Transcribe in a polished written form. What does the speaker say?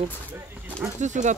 옥수수가.